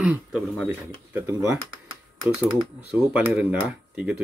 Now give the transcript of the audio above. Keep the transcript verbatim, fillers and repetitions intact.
Tu belum habis lagi. Kita tunggu ah. Tu suhu suhu paling rendah tiga.